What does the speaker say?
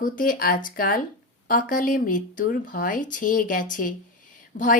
জগতে আজকাল অকালে মৃত্যুর ভয় ছেয়ে গেছে। ভয়।